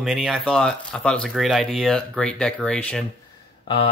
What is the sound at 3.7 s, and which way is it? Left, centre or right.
Speech, centre.